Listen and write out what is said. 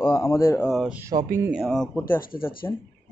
আমাদের শপিং করতে আসতে চাচ্ছেন।